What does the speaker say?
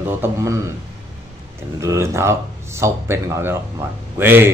Temen. Cenderung tau sopen ngawe Rahman. Gue.